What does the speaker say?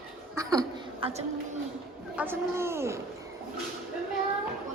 아줌니. 아줌니.